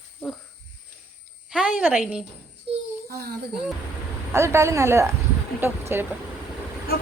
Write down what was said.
Hi പറയിനി. അതിട്ടാലും നല്ലതാ കേട്ടോ ചെരുപ്പ്.